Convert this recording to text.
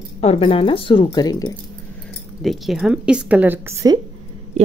और बनाना शुरू करेंगे। देखिए हम इस कलर से।